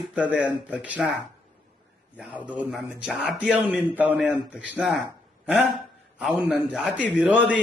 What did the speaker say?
ಸಿಗ್ತದೆ ಅಂದ ತಕ್ಷಣ, ಯಾವುದೋ ನನ್ನ ಜಾತಿಯವ್ ನಿಂತವನೇ ಅಂದ ತಕ್ಷಣ, ಅವನ್ ನನ್ನ ಜಾತಿ ವಿರೋಧಿ.